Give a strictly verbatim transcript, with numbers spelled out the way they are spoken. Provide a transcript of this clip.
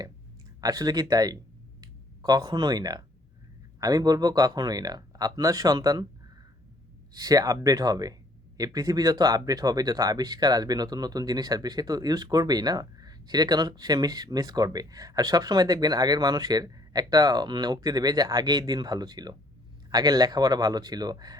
আসলে কি তাই? কখনোই না। আমি বলবো কখনোই না। আপনার সন্তান সে আপডেট হবে, এই পৃথিবী যত আপডেট হবে, যত আবিষ্কার আসবে, নতুন নতুন জিনিস আসবে, সে তো ইউজ করবেই না, সেটা কেন সে মিস মিস করবে? আর সবসময় দেখবেন আগের মানুষের একটা উক্তি দেবে যে আগেই দিন ভালো ছিল, আগের লেখাপড়া ভালো ছিল।